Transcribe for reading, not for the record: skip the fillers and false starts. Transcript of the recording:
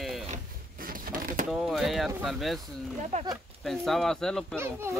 Más que todo ella tal vez pensaba hacerlo, pero...